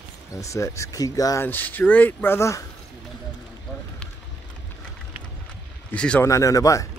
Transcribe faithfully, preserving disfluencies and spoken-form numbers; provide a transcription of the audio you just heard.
That's it. Just keep going straight, brother. You see someone down there on the bike?